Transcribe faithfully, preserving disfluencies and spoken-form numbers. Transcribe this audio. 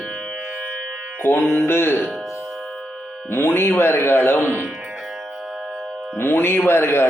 கொண்டு முனிவர்களும் முனிவர்களும்.